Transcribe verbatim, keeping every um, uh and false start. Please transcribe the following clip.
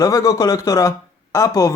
Lewego kolektora, a po